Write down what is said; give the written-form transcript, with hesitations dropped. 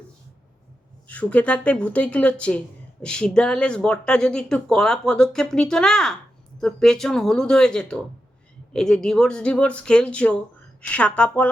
সুখে থাকতে ভূতই কিলোচ্ছে। সিদ্ধারালেস বরটা যদি একটু কড়া পদক্ষেপ নিত না, তোর পেছন হলুদ হয়ে যেত। এই যে ডিভোর্স ডিভোর্স খেলছো, শাঁকা পলা।